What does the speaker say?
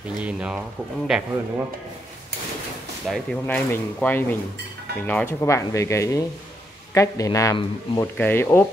Thì nhìn nó cũng đẹp hơn đúng không? Đấy, thì hôm nay mình quay mình nói cho các bạn về cái cách để làm một cái ốp.